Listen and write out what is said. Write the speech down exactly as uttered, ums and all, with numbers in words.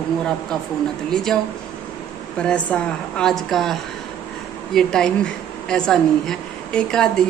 और आपका फ़ोन है तो ले जाओ। पर ऐसा आज का ये टाइम ऐसा नहीं है। एक आध।